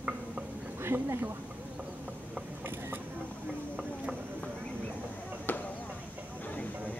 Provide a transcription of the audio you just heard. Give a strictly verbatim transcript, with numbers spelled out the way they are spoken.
ไว้อะไรวะ